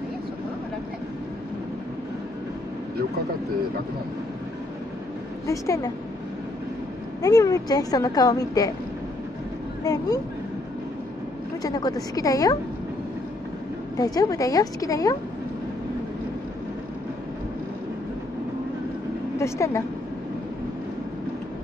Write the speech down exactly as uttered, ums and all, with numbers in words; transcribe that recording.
いや、そこの方が楽や。よっかかって楽なんだ。どうしたの？何むーちゃん人の顔見て。何？むーちゃんのこと好きだよ。大丈夫だよ、好きだよ。どうしたの？